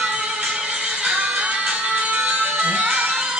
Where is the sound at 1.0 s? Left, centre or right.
Right.